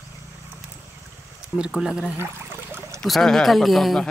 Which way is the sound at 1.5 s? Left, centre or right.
Centre.